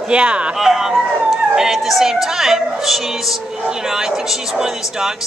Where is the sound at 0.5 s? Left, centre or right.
Centre.